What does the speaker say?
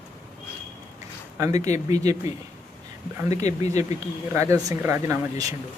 అందుకే బీజేపీకి రాజా సింగ్ రాజీనామా చేసిండు.